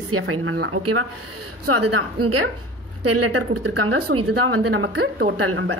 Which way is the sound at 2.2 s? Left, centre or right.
Right.